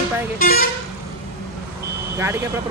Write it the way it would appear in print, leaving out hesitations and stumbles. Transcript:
पाएंगे। गाड़ी के प्रॉपर।